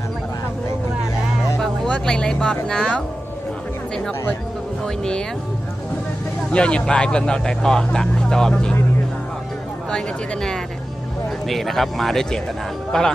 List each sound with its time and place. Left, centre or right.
1.9 s speech: centre
2.3 s speech: left
4.8 s speech: centre
6.5 s speech: centre
9.8 s speech: centre